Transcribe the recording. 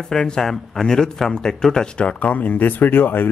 Hi friends, I am Anirudh from tech2touch.com. In this video, I will